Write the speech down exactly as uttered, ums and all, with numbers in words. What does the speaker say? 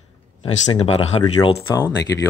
Nice thing about a hundred-year-old phone, they give you